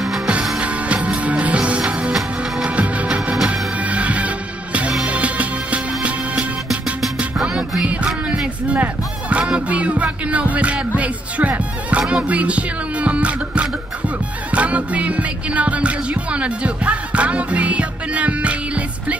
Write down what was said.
I'ma be on the next level. I'ma be rocking over that bass treble. I'ma be chilling with my mother crew. I'ma be making all them deals you wanna do. I'ma be up in that A-list flick.